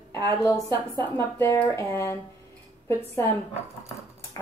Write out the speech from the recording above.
Add a little something something up there and put some.